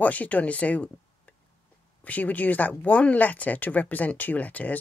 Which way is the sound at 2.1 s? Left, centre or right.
Left.